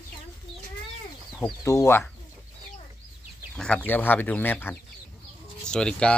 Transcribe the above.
หกตัว นะครับเดี๋ยวพาไปดูแม่พันธุ์ สวัสดีครั